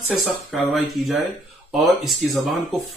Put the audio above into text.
से सख्त कार्रवाई की जाए और इसकी जबान को।